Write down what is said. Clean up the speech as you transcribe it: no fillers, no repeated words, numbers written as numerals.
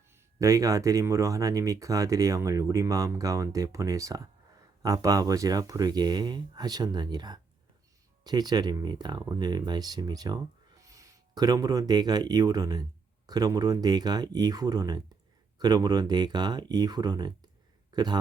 너희가 아들이므로 하나님이 그 아들의 영을 우리 마음 가운데 보내사 아빠 아버지라 부르게 하셨느니라. 7절입니다. 오늘 말씀이죠. 그러므로 내가 이후로는, 그러므로 내가 이후로는, 그러므로 내가 이후로는. 그 다음.